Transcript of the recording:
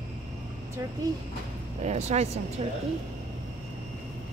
Turkey. We're gonna try some turkey.